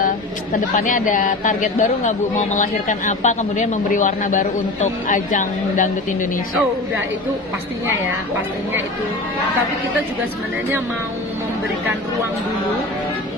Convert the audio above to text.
Kedepannya ada target baru nggak, Bu? Mau melahirkan apa, kemudian memberi warna baru untuk ajang Dangdut Indonesia? Oh udah, itu pastinya ya, pastinya itu. Tapi kita juga sebenarnya mau memberikan ruang dulu.